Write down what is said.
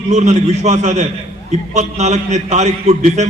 100 ನನಗೆ ವಿಶ್ವಾಸ ಇದೆ. 24ನೇ ತಾರೀಕು ಡಿಸೆಂಬರ್.